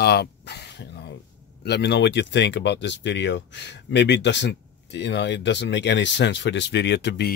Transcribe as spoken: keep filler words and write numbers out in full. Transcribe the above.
Uh, you know, let me know what you think about this video. Maybe it doesn't, you know, it doesn't make any sense for this video to be.